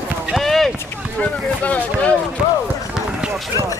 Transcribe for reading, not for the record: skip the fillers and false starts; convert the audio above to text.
Hey!